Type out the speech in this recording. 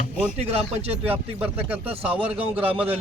ಬೋಂತಿ ಗ್ರಾಮ ಪಂಚಾಯತ್ ವ್ಯಾಪ್ತಿಗೆ ಬರ್ತಕ್ಕಂಥ ಸಾವರ್ಗಾಂವ್ ಗ್ರಾಮದಲ್ಲಿ.